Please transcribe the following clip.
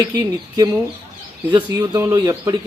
నిత్యము నిజ జీవితంలో ఎప్పటికీ.